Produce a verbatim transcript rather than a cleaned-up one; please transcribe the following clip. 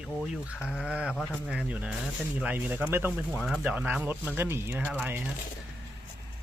โออยู่ค่ะเพราะทำงานอยู่นะ ถ้ามีไรมีอะไรก็ไม่ต้องเป็นห่วงนะครับ เดี๋ยวน้ำรถมันก็หนีนะฮะไรฮะ